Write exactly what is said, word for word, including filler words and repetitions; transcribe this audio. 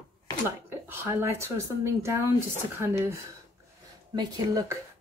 like highlighter or something down just to kind of make it look.